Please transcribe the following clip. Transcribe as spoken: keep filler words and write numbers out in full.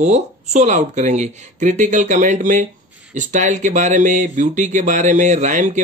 वो solve out करेंगे। Critical comment में स्टाइल के बारे में, ब्यूटी के बारे में, राइम के।